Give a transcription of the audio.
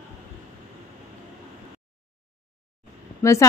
मसाला।